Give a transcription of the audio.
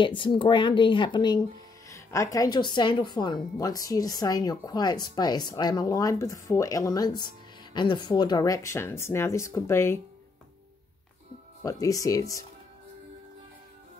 Get some grounding happening. Archangel Sandalphon wants you to say in your quiet space, I am aligned with the four elements and the four directions. Now this could be what this is.